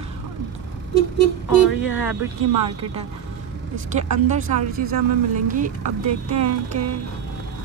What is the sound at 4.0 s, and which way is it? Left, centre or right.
Speech, right.